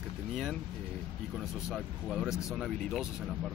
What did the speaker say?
Que tenían y con nuestros jugadores que son habilidosos en la parte.